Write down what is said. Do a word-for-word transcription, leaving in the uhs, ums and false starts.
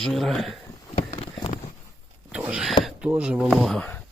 Жира. Тоже, тоже волога.